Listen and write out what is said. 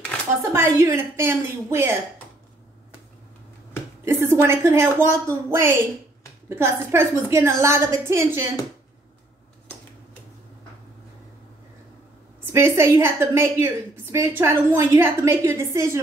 Or somebody you're in a family with. This is one that could have walked away because this person was getting a lot of attention. Spirit say you have to make your, Spirit trying to warn you, have to make your decision.